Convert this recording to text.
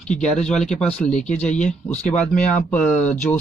कि गैरेज वाले के पास लेके जाइए। उसके बाद में आप जो